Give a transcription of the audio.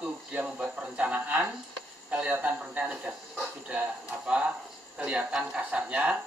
Dia membuat perencanaan, kelihatan perencanaan sudah kelihatan kasarnya.